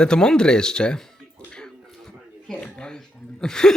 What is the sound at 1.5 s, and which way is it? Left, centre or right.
Music, centre.